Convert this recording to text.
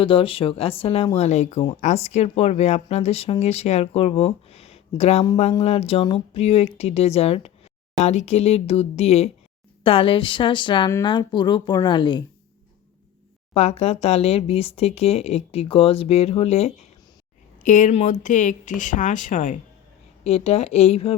দর্শক, আসসালামু আলাইকুম। আজকের পর্বে আপনাদের সঙ্গে শেয়ার করব গ্রাম বাংলার জনপ্রিয় একটি ডেজার্ট নারিকেলের দুধ দিয়ে তালের শাঁস রান্নার পুরো প্রণালী। পাকা তালের বীজ থেকে একটি গজ বের হলে এর মধ্যে একটি শাঁস হয়। এটা এইভাবে।